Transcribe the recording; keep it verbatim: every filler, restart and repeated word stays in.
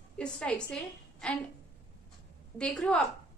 इस टाइप से। एंड देख रहे हो आप।